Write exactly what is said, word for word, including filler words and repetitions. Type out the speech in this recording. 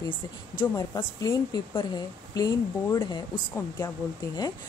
जो हमारे पास plain paper है, प्लेन बोर्ड है, उसको हम क्या बोलते हैं?